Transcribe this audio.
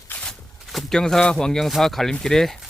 급경사, 완경사 갈림길에